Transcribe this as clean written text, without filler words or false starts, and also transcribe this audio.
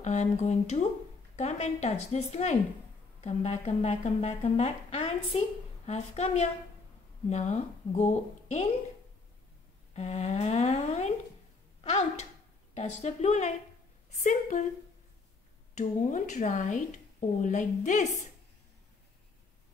I am going to come and touch this line. Come back, come back, come back, come back, and see, I have come here. Now go in and out. Touch the blue line. Simple. Don't write O like this.